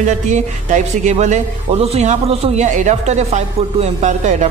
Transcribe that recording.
जाती है, टाइप सी केबल है। और दोस्तों यहाँ पर दोस्तों यह एडाप्टर है, 5.2 एम्पायर का।